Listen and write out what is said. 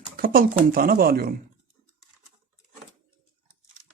Kapalı kontağına bağlıyorum.